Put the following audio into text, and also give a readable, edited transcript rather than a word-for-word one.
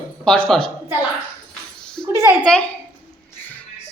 Fast fast. चला, कुठे जायचंय?